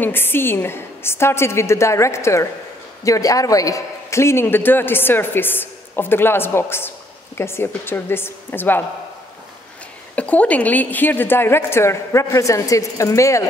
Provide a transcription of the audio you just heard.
Scene started with the director, György Árvai, cleaning the dirty surface of the glass box. You can see a picture of this as well. Accordingly, here the director represented a male